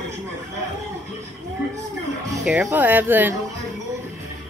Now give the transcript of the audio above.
Careful, Evelyn.